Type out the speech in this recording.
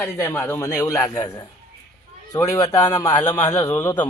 જાય મારો, મને એવું લાગે છે. સોડી બતાવવાના માહલા માહલા રોલો તો.